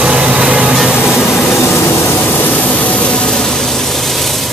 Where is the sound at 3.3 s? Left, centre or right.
Centre.